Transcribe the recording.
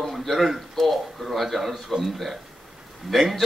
문제를 또 거론하지 않을 수가 없는데, 냉전.